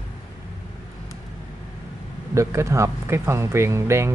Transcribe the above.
Được kết hợp cái phần viền đen.